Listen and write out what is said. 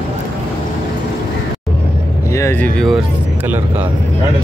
ये है जी viewers colour car.